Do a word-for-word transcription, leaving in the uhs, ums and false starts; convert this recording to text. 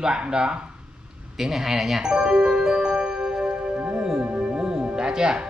Loại đó. Tiếng này hay này nha. Uh, đã chưa?